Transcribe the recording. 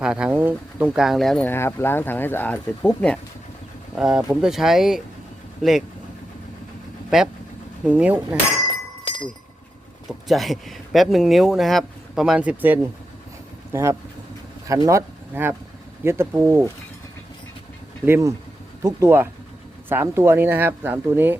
ผ่าถังตรงกลางแล้วเนี่ยนะครับ ล้างถังให้สะอาดเสร็จปุ๊บเนี่ย ผมจะใช้ เหล็ก แป๊บ1นิ้วนะครับ อุ้ย ตกใจแป๊บ1นิ้วนะครับ ประมาณ10เซน นะครับ ขันน็อตนะครับยึดตะปู ริมทุกตัว 3ตัวนี้นะครับ3ตัวนี้